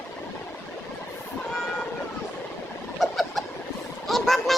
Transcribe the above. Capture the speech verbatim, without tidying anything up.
এই বদমাইশ।